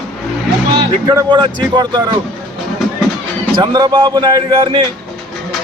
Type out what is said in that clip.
ఇక్కడ కూడా చీకొడతారు. చంద్రబాబు నాయుడు గారిని.